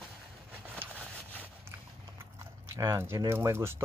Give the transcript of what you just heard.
Ayan, sino yung may gusto?